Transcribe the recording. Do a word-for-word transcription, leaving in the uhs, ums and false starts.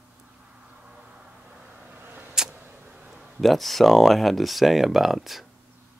That's all I had to say about.